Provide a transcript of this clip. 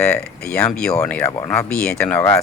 အရမ်းပျော်နေတာပေါ့နော်။ပြီးရင်ကျွန်တော်က